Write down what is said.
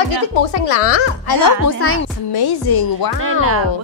Chị thích màu xanh lá. I love màu xanh. It's amazing. Wow. Đây là.